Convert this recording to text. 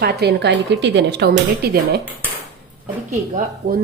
ಪಾತ್ರೆಯನ್ನು ಕಾಯಲಿಕ್ಕೆ ಇಟ್ಟಿದ್ದೇನೆ, ಸ್ಟವ್ ಮೇಲೆ ಇಟ್ಟಿದ್ದೇನೆ. ಅದಕ್ಕೆ ಈಗ.